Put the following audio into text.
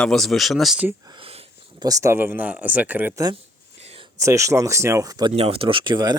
На возвишеності. Поставив на закрите. Цей шланг сняв, підняв трошки вверх.